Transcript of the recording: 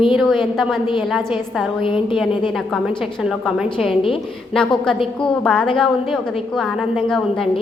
మీరు ఎంతమంది ఎలా చేస్తారు ఏంటి అనేది నాకు కామెంట్ సెక్షన్లో కామెంట్ చేయండి. నాకు ఒక దిక్కు బాధగా ఉంది, ఒక దిక్కు ఆనందంగా ఉందండి.